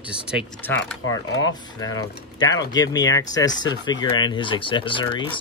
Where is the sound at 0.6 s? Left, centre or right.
Centre.